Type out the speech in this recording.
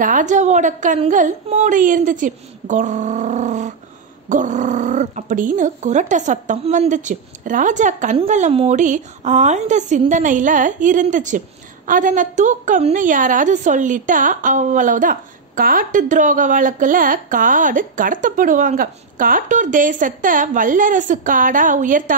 ராஜாவோட கண்கள் மூடி இருந்துச்சு. கொர் கொர் அப்படின்னு குரட்ட சத்தம் வந்துச்சு. ராஜா கண்களை மூடி ஆழ்ந்த சிந்தனையில இருந்துச்சு. அதனை தூக்கம்னு யாராவது சொல்லிட்டா அவ்வளவுதான், காட்டு துரோக வழக்குல காடு கடத்தப்படுவாங்க. காட்டூர் தேசத்தை வல்லரசு காடா உயர்த்த.